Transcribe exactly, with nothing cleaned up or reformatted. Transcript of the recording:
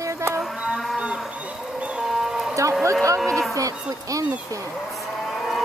There though. Don't look over the fence, look in the fence.